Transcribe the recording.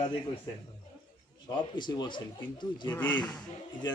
আদায় করছেন, সব কিছু বলছেন, কিন্তু যেদিন।